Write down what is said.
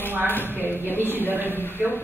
Anche gli amici del Radicchio.